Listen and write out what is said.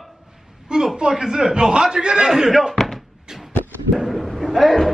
Who the fuck is this? Yo, how'd you get in here? Yo. Hey.